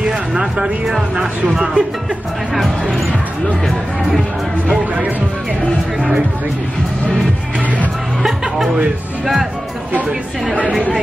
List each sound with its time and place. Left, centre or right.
0.1 s a sound: centre
0.8 s speech: centre
2.5 s speech: centre
8.2 s music: centre
9.2 s speech: centre